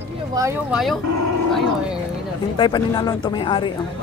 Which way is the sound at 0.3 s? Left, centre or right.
Centre.